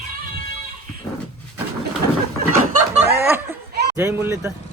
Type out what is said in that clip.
Jay Muralidhar.